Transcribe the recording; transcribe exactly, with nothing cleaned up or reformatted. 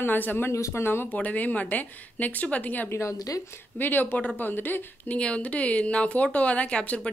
நான் செம்மண் யூஸ் பண்ணாமல் போடவே மாட்டேன். நெக்ஸ்ட்டு பார்த்தீங்க அப்படின்னா வந்துட்டு வீடியோ போடுறப்ப வந்துட்டு நீங்கள் வந்துட்டு நான் ஃபோட்டோவாக தான் கேப்சர் பண்ணி.